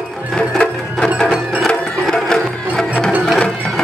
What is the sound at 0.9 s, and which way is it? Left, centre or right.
Music, centre.